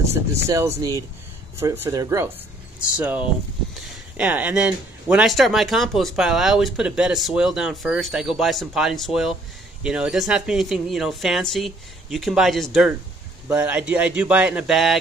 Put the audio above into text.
That the cells need for their growth. So, yeah, and then when I start my compost pile, I always put a bed of soil down first. I go buy some potting soil. You know, it doesn't have to be anything, you know, fancy. You can buy just dirt, but I do buy it in a bag.